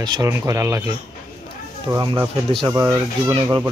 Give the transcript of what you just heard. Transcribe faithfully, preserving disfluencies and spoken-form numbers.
স্মরণ করে আল্লাহকে। তো আমরা ফেরদৌসী আপার জীবনের গল্প।